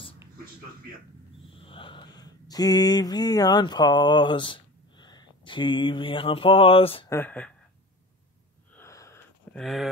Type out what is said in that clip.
Which is supposed to be TV on pause. TV on pause.